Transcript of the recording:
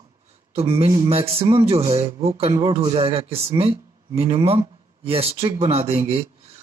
तो मैक्सिमम जो है वो कन्वर्ट हो जाएगा किसमें, मिनिमम या स्ट्रिक बना देंगे।